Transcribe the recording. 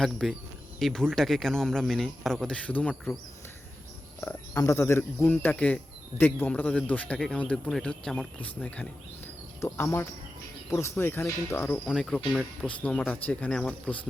থাকবে, এই ভুলটাকে কেন আমরা মেনে তারকাদের শুধুমাত্র আমরা তাদের গুণটাকে দেখব, আমরা তাদের দোষটাকে কেন দেখব না? এটা হচ্ছে আমার প্রশ্ন এখানে। তো আমার প্রশ্ন এখানে কিন্তু আরও অনেক রকমের প্রশ্ন আমার আছে এখানে। আমার প্রশ্ন।